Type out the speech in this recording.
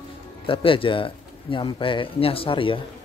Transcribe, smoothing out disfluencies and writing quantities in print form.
Tapi aja nyampe nyasar ya.